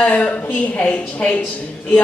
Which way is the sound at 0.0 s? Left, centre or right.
Left.